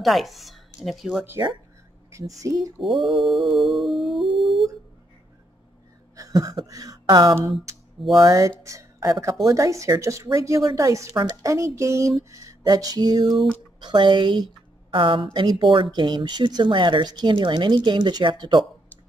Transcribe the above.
Dice. And if you look here, you can see, whoa, I have a couple of dice here, just regular dice from any game that you play, any board game, Chutes and Ladders, Candyland, any game that you have to